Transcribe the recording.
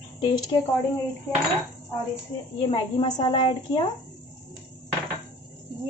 Test के according add किया है। और इसे ये मैगी मसाला ऐड किया। ये।